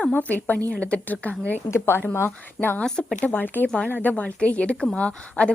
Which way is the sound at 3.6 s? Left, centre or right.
Centre.